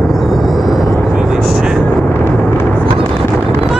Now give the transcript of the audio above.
Holy shit.